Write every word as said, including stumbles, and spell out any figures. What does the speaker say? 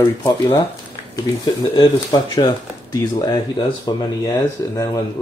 Very popular. We've been fitting the Erbessbacher diesel air heaters for many years, and then when